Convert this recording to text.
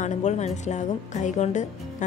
കാണുമ്പോൾ മനസ്സിലാകും കൈകൊണ്ട്.